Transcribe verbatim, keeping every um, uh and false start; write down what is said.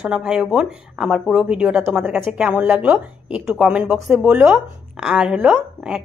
সোনা ভাই বোন, আমার পুরো ভিডিওটা তোমাদের কাছে কেমন লাগলো একটু কমেন্ট বক্সে বলো। আর হলো।